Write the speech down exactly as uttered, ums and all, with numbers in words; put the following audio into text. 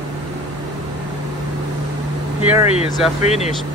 Here is a finished.